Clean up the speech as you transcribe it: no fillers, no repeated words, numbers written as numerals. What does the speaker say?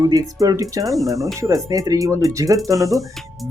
The Explore YouTube channel. ನಾನು ಶಿವರಾಜ್. ಸ್ನೇಹಿತರೆ, ಈ ಒಂದು ಜಗತ್ತು ಅನ್ನೋದು.